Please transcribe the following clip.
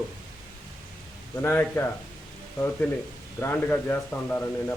వినాయక చవితిని గ్రాండ్గా చేస్తూ ఉండారని.